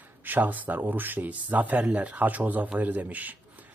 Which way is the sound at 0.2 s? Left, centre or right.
Right.